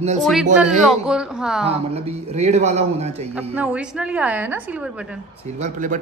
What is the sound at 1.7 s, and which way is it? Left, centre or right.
A man's voice, centre.